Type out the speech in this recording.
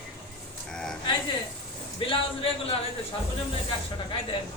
হ্যাঁ। এই যে ব্লাউজ রেগুলার, এই যে সর্বনিম্ন 100 টাকায় দেন।